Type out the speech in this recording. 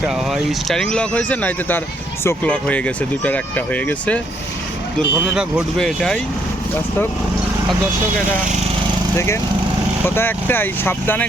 হয় steering lock হয়েছে, নাইতে তার চোখ লক হয়ে গেছে, দুটার একটা হয়ে গেছে। দুর্ঘটনাটা ঘটবে এটাই বাস্তব। আর দর্শক এটা দেখেন, কথা একটাই, সাবধানে।